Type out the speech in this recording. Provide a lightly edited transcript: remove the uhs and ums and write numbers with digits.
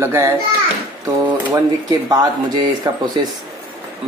लगा है। तो 1 वीक के बाद मुझे इसका प्रोसेस।